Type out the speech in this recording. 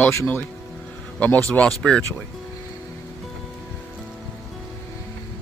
Emotionally, but most of all spiritually.